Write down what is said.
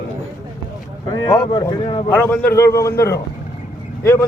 હાલો, 1500 રૂપિયા, 1500 એ.